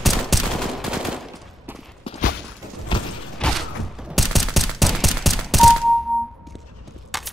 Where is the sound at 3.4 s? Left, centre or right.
Centre.